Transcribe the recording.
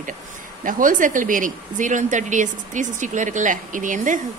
The whole circle bearing 0 30 360 இருக்குல்ல, இது எந்த?